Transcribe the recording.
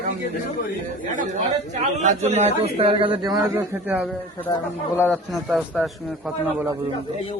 তার জন্য হয়তো ওস্তাদের কাছে ডেমারেজও খেতে হবে, সেটা এখন বলা যাচ্ছে না, তার ওস্তাদের সঙ্গে কথা না বলা পর্যন্ত।